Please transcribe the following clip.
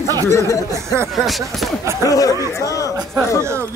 Every time. Yo.